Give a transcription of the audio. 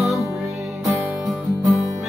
Ring.